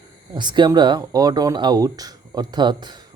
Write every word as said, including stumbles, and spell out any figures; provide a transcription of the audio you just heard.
আজকে আমরা odd on out অর্থাৎ।